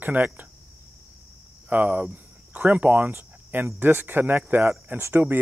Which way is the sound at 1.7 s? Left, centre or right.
Right.